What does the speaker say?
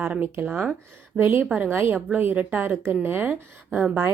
ஆரம்பிக்கலாம். வெளியே பாருங்கள் எவ்வளோ இருட்டாக இருக்குன்னு.